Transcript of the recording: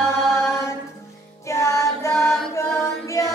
Chiar dacă în